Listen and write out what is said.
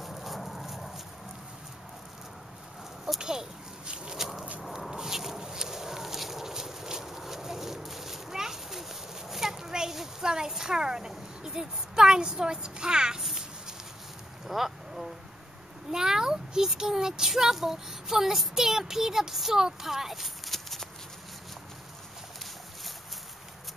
Okay. Rex is separated from his herd. He's in Spinosaurus Pass. Uh-oh. Now he's getting in trouble from the stampede of sauropods.